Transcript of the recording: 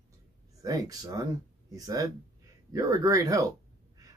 "Thanks, son," he said. "You're a great help.